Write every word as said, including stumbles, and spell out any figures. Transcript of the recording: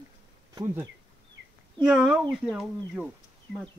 कुन चाहिँ? यहाँ हौ, त्यहाँ उयो माथि।